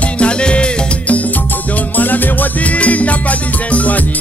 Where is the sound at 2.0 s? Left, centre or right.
Left.